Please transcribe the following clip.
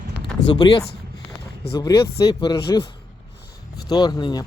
Зубрець цей пережив вторгнення.